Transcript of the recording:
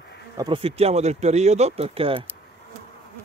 Approfittiamo del periodo perché